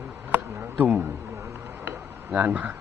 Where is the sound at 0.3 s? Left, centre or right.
Right.